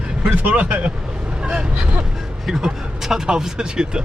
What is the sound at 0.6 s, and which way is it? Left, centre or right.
Speech, right.